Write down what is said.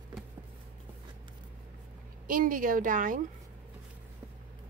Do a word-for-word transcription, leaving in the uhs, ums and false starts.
Indigo dyeing.